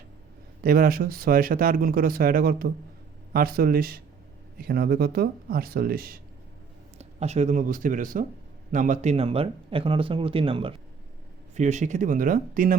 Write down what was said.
তো এবার আসো, 6-এর সাথে 8 গুণ করো, 6টা কত? 48। এখানে হবে কত? 48। আশা করি তোমরা বুঝতে পেরেছো। নাম্বার 3 নাম্বার, এখন আলোচনা করবো 3 নাম্বার। প্রিয় শিক্ষার্থী বন্ধুরা, 3।